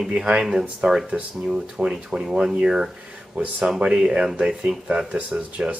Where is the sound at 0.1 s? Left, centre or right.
Centre.